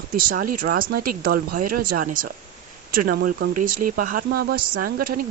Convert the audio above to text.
शक्तिशाली राजनैतिक दल भएर जानेछ। तृणमूल कंग्रेसले पहाडमा अब सांगठनिक।